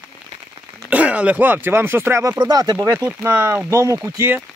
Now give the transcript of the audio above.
Але, хлопці, вам щось треба продати, бо ви тут на одному куті.